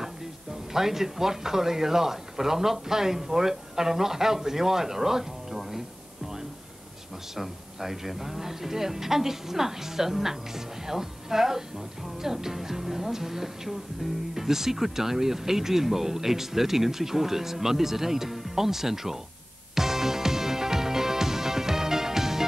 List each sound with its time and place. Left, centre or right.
0.7 s speech: centre
7.3 s speech: centre
19.7 s music: centre